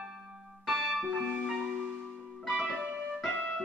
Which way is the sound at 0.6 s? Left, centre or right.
Centre.